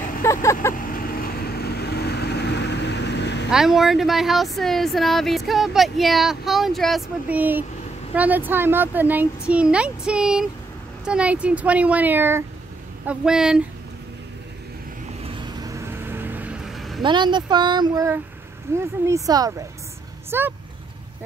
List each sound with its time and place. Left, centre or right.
0.2 s vehicle: centre
0.7 s vehicle: left
3.4 s speech: centre
15.2 s vehicle: centre
17.0 s speech: centre